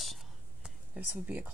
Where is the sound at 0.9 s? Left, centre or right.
Right.